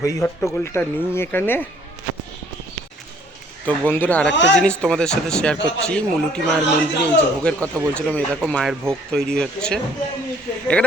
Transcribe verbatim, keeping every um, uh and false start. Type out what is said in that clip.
হই হট্টগোলটা নেই এখানে। তো বন্ধুরা, আর একটা জিনিস তোমাদের সাথে শেয়ার করছি, মুলুটি মায়ের মন্দিরে এই যে ভোগের কথা বলছিলাম, এই দেখো মায়ের ভোগ তৈরি হচ্ছে এখানে।